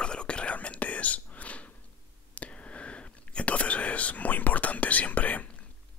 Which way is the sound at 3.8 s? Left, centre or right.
Left.